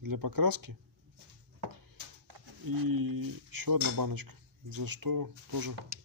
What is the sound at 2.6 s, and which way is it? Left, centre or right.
Speech, right.